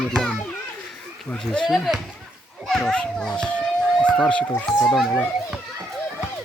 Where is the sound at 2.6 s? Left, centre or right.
Centre.